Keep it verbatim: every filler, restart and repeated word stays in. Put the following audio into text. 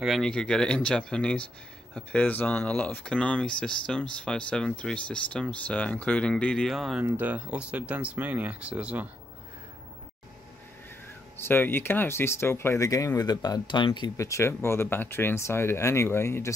Again, you could get it in Japanese. Appears on a lot of Konami systems, five seven three systems, uh, including D D R and uh, also Dance Maniax as well. So you can actually still play the game with a bad timekeeper chip or the battery inside it anyway. You just